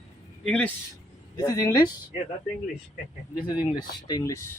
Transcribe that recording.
English. This is English. Yeah, that's English. This is English. এটা English.